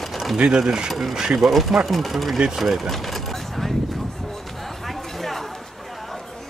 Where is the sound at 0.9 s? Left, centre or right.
Centre.